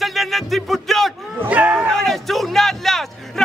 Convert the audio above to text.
El nene tiburón, no eres un Atlas.